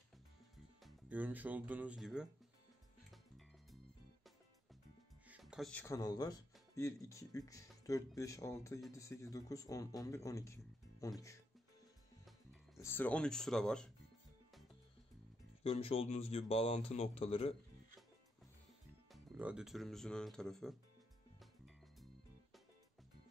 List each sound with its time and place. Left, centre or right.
0.8 s speech: centre
5.3 s speech: centre
12.8 s speech: centre
15.6 s speech: left
19.1 s speech: centre
21.4 s music: centre